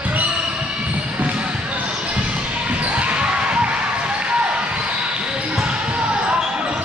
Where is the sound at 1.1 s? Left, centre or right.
Right.